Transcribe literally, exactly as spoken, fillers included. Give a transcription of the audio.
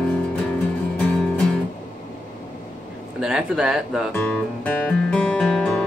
And then after that, the.